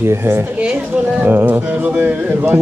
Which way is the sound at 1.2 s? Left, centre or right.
Right.